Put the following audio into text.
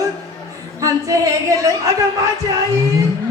आमचे हे गेले. अगं माझी आई.